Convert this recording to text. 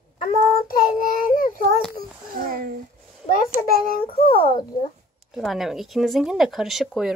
Ama o TL'ni sor. Burası benimki oldu. Dur annem, ikinizinkini de karışık koyuyorum.